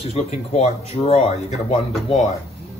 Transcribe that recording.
Is looking quite dry. You're going to wonder why.